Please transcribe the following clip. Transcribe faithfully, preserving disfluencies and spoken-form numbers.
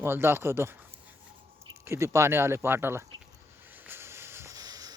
तुम्हाला दाखवतो किती पाणी आले पाटाला.